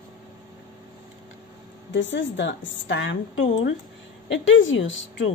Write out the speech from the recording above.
This is the stamp tool. It is used to